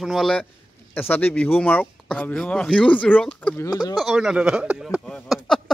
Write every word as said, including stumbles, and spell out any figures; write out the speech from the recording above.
সোণোৱালে এচাটি বিহু মাৰক, বিহু বিহু জোৰক। বিহু জোৰক। হয় নহয় দাদা? হয় হয়।